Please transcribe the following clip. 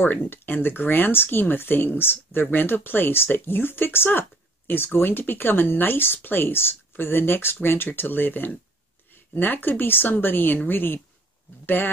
And the grand scheme of things, the rental place that you fix up is going to become a nice place for the next renter to live in. And that could be somebody in really bad